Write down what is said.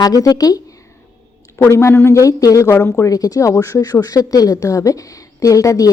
আগে থেকেই পরিমাণ অনুযায়ী তেল গরম করে রেখেছি, অবশ্যই সর্ষের তেল হতে হবে। তেলটা দিয়ে।